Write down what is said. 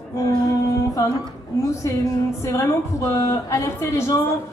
Enfin, nous, c'est vraiment pour alerter les gens.